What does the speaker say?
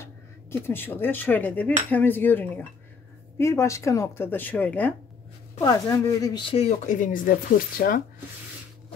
Gitmiş oluyor. Şöyle de bir temiz görünüyor. Bir başka noktada şöyle. Bazen böyle bir şey yok elimizde, fırça.